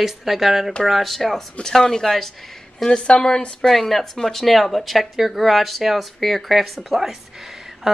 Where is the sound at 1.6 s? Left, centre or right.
Centre.